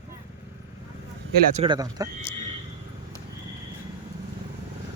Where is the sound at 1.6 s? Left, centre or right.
Centre.